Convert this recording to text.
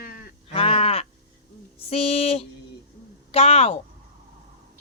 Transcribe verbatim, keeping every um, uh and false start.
ห้า สี่ เก้า